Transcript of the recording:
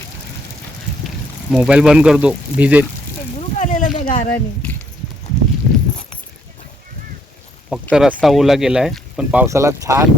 Mobile बंद करतो, भिजेल. Group आलेला त्या गाराने. फक्त रस्ता ओला गेलाय, पण पावसाला छान.